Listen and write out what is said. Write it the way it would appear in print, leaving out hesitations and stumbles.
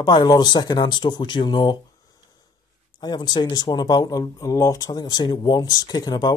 I buy a lot of second-hand stuff, which you'll know. I haven't seen this one about a lot. I think I've seen it once kicking about.